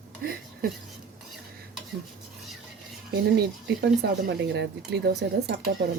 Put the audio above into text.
என்ன நீ டிஃபன் சாப்பிட மாட்டேங்கிற? இட்லி தோசை ஏதாவது சாப்பிட்டா பரவாயில்ல.